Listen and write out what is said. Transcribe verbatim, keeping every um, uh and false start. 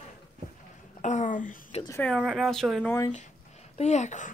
Um, get the fan on right now, it's really annoying. But yeah,